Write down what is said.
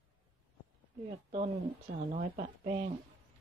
เลือกต้นสาวน้อยปะแป้ง